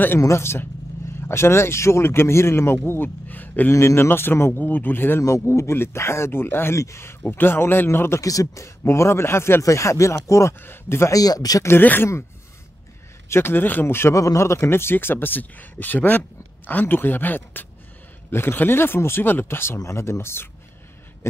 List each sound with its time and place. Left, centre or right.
0.2 s speech: left
3.7 s speech: left
5.2 s speech: left
8.2 s speech: left
11.1 s speech: left
11.8 s a man's voice: left
13.3 s speech: left
14.1 s a man's voice: left